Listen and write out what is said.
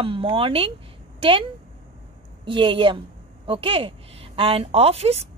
Morning 10 a.m. Okay, and office.